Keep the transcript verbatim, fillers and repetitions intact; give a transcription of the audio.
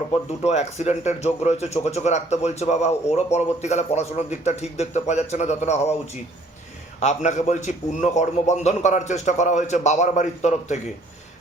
পরপর দুটো অ্যাক্সিডেন্টের যোগ রয়েছে, চোখে চোখে রাখতে বলছে বাবা। ওরও পরবর্তীকালে পড়াশোনার দিকটা ঠিক দেখতে পাওয়া যাচ্ছে না যতটা হওয়া উচিত। আপনাকে বলছি, পূর্ণ কর্মবন্ধন করার চেষ্টা করা হয়েছে বাবার বাড়ির তরফ থেকে।